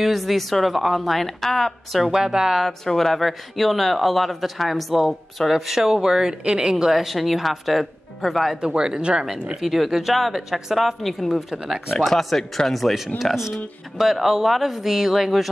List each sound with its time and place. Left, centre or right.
0.0 s a man's voice: centre
2.0 s speech: centre
2.6 s a man's voice: centre
6.4 s speech: right
6.7 s a man's voice: centre
8.5 s speech: right
9.6 s a man's voice: centre